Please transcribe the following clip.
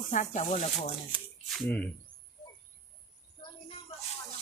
ทักเจ้าบ่ละพอนะ อืม